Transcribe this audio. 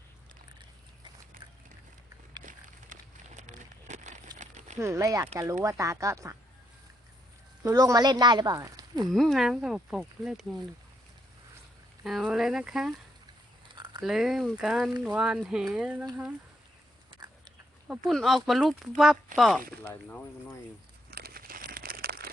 ไม่อยากจะรู้ว่าตาก็สัก หนูลงมาเล่นได้หรือเปล่า น้ำสกปรกเล่นไงลูก เอาเลยนะคะ เริ่มการหวานแหนะคะ เอาปุ่นออกมารูปวับเปาะ ไหลน้อยมันน้อยอยู่